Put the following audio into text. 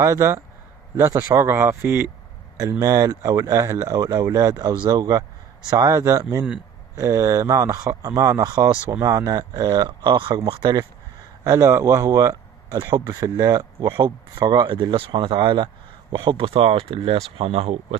سعادة لا تشعرها في المال أو الأهل أو الأولاد أو الزوجة، سعادة من معنى خاص ومعنى آخر مختلف، ألا وهو الحب في الله وحب فرائض الله سبحانه وتعالى وحب طاعة الله سبحانه وتعالى.